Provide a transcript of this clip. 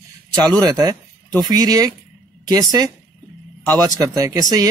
चालू रहता है तो फिर ये कैसे आवाज करता है, कैसे ये।